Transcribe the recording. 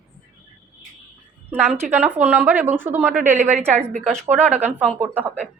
নাম, ঠিকানা, phone number এবং শুধুমাত্র ডেলিভারি চার্জ বিকাশ করে অর্ডার কনফার্ম করতে হবে।